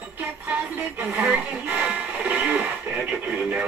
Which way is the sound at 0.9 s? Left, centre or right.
Right.